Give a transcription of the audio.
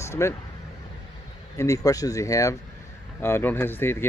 Estimate. Any questions you have, don't hesitate to get